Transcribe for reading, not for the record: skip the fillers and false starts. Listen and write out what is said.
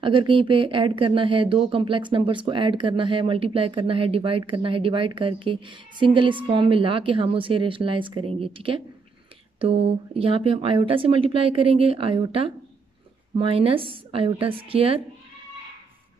अगर कहीं पे ऐड करना है, दो कॉम्प्लेक्स नंबर्स को ऐड करना है, मल्टीप्लाई करना है, डिवाइड करना है, डिवाइड करके सिंगल इस फॉर्म में ला के हम उसे रेशनलाइज करेंगे, ठीक है। तो यहाँ पे हम आयोटा से मल्टीप्लाई करेंगे, iota minus iota square.